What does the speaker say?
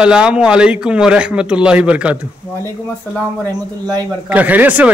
अस्सलामु अलैकुम व रहमतुल्लाहि वबरकातुहू। वालेकुम अस्सलाम व रहमतुल्लाहि वबरकातुहू। क्या खैरियत से?